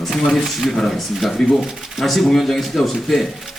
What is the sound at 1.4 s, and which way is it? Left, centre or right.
Speech, centre.